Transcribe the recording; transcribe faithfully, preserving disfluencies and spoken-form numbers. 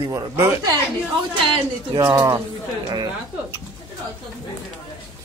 You wanna do it? Ahogy tenni, ahogy tenni tudsz, Yeah. úgy tenni, látod?